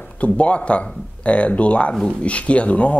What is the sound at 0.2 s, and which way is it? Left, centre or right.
Speech, left.